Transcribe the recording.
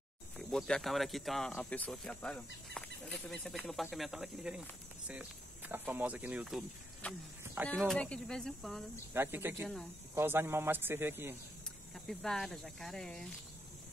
Eu botei a câmera aqui, tem uma pessoa aqui atrás, ó. Você vem sempre aqui no Parque Ambiental, aqui ligeirinho. Você tá famosa aqui no YouTube. Aqui não, aqui de vez em quando. Aqui, quais os animais mais que você vê aqui? Capivara, jacaré.